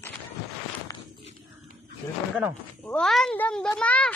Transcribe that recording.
Cellphone ka no? Wan, damdama.